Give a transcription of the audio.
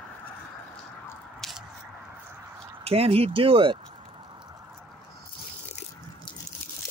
Can he do it?